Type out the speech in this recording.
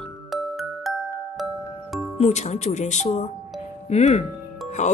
牧场主人说：“嗯，好。”